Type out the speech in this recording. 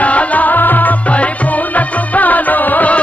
పరిపూర్ణ కృపాలో.